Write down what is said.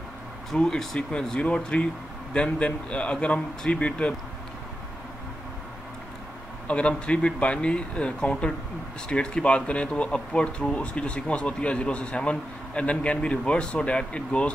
Through its sequence 0 और 3। Then अगर हम 3 bit binary counter states की बात करें तो वो अपवर्ड थ्रू उसकी जो सीक्वेंस होती है 0 से 7 and then can be reverse so that it goes।